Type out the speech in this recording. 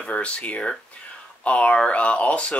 Universe here are also